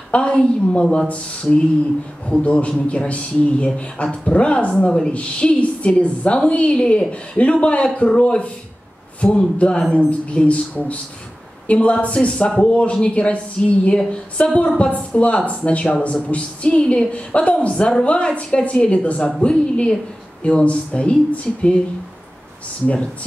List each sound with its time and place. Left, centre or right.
0.1 s speech: centre